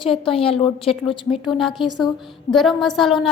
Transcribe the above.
છે, તો અહીંયા લોટ જેટલું જ મીઠું નાખીશું. ગરમ મસાલો.